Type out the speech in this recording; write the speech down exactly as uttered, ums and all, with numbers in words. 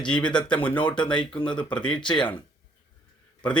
ജീവിതത്തെ മുന്നോട്ട് നയിക്കുന്നത് പ്രതീക്ഷയാണ്.